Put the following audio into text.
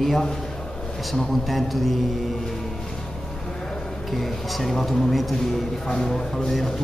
E sono contento che sia arrivato il momento di farlo vedere a tutti.